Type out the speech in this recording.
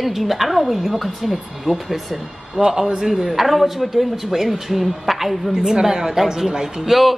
In the dream. I don't know where you were considering it's your person. Well, I was in the. I don't know what you were doing, but you were in the dream. But I remember that dream. Liking. Yo.